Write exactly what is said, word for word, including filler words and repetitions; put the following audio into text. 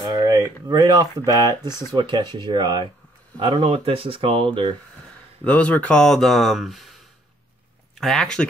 All right, right off the bat, this is what catches your eye. I don't know what this is called, or... Those were called, um... I actually